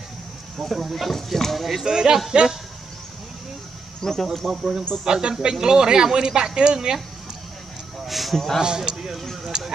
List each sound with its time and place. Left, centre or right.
0.7 s speech: centre
1.6 s speech: centre
1.9 s speech: right
4.0 s speech: centre
4.5 s a man's voice: centre
8.1 s a sound: centre
8.5 s speech: right
9.5 s a sound: centre